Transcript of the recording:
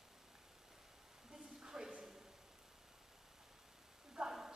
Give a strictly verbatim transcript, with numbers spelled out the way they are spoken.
This is crazy. You've got to be